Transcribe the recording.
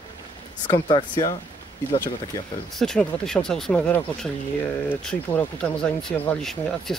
Skąd ta akcja i dlaczego taki apel? W styczniu 2008 roku, czyli 3,5 roku temu, zainicjowaliśmy akcję.